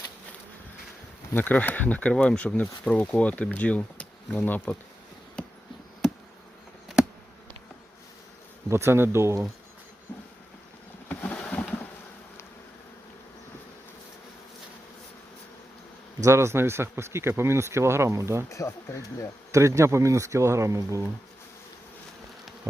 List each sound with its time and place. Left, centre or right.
1.3 s speech: left
8.7 s speech: right
10.1 s vehicle: left
11.1 s boat: left
16.2 s speech: right
18.4 s speech: left
19.5 s speech: right